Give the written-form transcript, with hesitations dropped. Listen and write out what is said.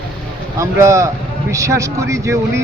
আমরা বিশ্বাস করি যে উনি।